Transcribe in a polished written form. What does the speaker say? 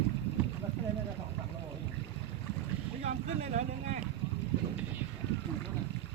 ไม่ยอมขึ้นเลยเหรอหรือไง